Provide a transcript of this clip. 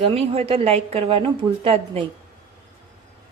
ગમી હોય તો લાઈક કરવાનું ભૂલતા જ નહીં.